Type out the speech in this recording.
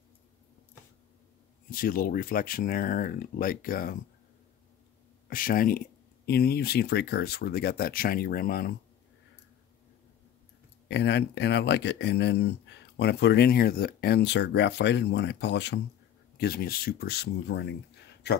You can see a little reflection there, like a shiny, you know, you've seen freight cars where they got that shiny rim on them. And I like it. And then when I put it in here, the ends are graphite, and when I polish them, it gives me a super smooth running truck.